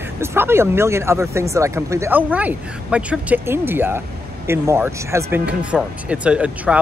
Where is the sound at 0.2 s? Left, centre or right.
Centre.